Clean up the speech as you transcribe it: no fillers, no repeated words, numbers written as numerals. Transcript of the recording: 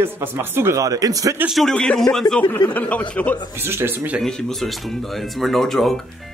Was machst du gerade? Ins Fitnessstudio gehen, du Hurensohn! Und dann lauf ich los. Wieso stellst du mich eigentlich immer so als dumm dar? Jetzt mal no joke.